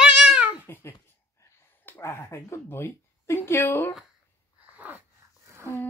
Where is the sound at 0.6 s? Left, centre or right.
Left.